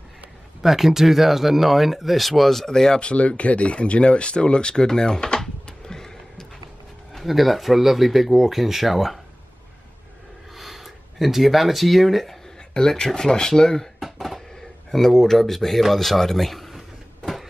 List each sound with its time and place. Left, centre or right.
0.6 s speech: centre
3.0 s speech: left; by 6.4 s centre
7.2 s speech: centre
10.5 s a sound: centre
12.7 s speech: centre
13.9 s a sound: centre
14.9 s speech: centre